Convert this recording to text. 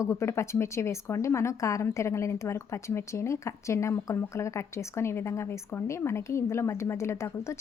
గుప్పెడు పచ్చిమిర్చి వేసుకోండి. మనం కారం తిరగలేనంత వరకు పచ్చిమిర్చిని చిన్న ముక్కలు ముక్కలుగా కట్ చేసుకొని ఈ విధంగా వేసుకోండి. మనకి ఇందులో మధ్య మధ్యలో తగులుతూ.